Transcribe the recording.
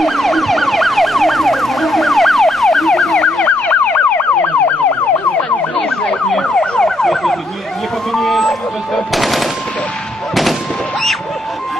Niestety nie pokonuje.